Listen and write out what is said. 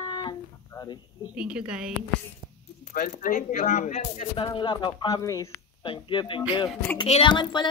Sorry. Thank you, guys. Well played, grabe. Ang ganda ng laro, promise. Thank you, thank you. Kailangan pala.